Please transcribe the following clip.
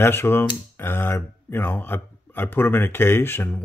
Mess with them, and I put them in a case, and